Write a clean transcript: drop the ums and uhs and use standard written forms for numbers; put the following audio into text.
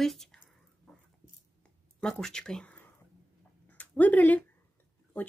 Есть макушечкой. Выбрали.